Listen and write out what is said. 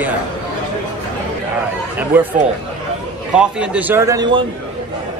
All right, and we're full. Coffee and dessert, anyone?